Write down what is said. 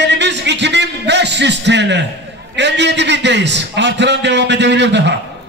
Elimiz 2500 TL. 57 bindeyiz. Artıran devam edebilir daha.